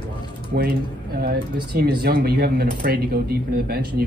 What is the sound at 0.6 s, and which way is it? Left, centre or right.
Speech, right.